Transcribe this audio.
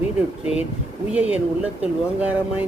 வீடுற்றேன். உய்ய என் உள்ளத்துள் ஓங்காரமாய்.